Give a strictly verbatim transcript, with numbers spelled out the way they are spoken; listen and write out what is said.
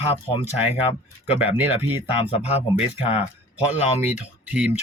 ภาพพร้อมใช้ครับ ก็แบบนี้แหละพี่ตามสภาพของเบสคาร์เพราะเรามีทีม